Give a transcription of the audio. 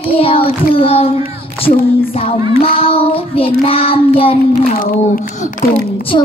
Yêu thương chung dòng máu Việt Nam nhân hậu cùng chung.